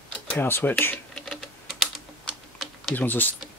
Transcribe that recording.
Power switch. These ones are